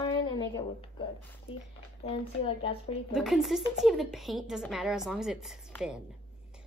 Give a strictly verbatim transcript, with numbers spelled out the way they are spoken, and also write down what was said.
And make it look good. See? Then see, like, that's pretty The thin. consistency of the paint doesn't matter as long as it's thin.